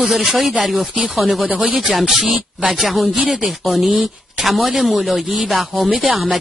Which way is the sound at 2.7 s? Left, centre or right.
Centre.